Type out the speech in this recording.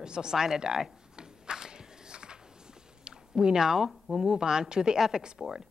So sine die. We now will move on to the Ethics Board.